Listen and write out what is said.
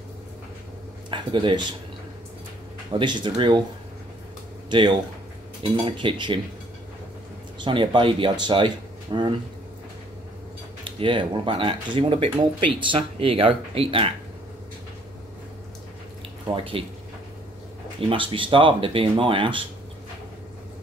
Look at this. Well, this is the real deal in my kitchen. It's only a baby, I'd say. Yeah, what about that? Does he want a bit more pizza? Here you go, eat that. Crikey. He must be starving to be in my house.